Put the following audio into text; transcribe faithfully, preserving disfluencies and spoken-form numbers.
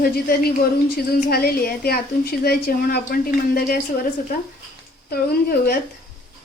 भजी तर ही वरून शिजून झालेली आहे, ती आतून शिजायची आहे, म्हणून आपण ती मंद गॅसवरच आता तळून घेऊयात.